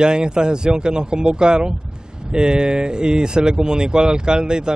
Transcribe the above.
Ya en esta sesión que nos convocaron y se le comunicó al alcalde y también.